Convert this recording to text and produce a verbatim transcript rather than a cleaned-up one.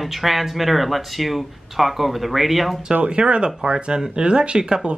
Transmitter. It lets you talk over the radio. So here are the parts, and there's actually a couple of